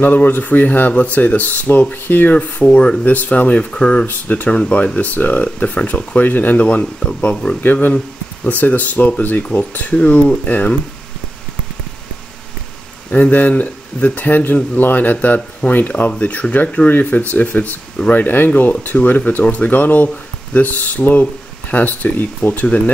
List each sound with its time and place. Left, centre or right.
0.0 s speech: left
3.1 s speech: left
4.0 s speech: left
13.1 s speech: left
19.7 s speech: left